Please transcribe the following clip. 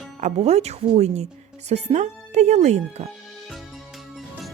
А бувають хвойні – сосна та ялинка.